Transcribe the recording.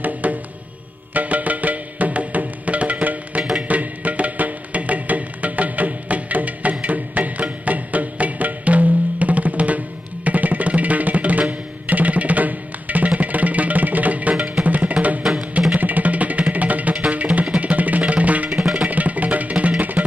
(no speech)